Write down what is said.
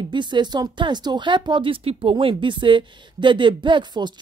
Be say sometimes to help all these people wey be say dem dey beg for.